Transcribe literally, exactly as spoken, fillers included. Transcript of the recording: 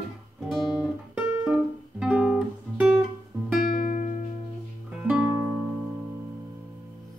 (no speech)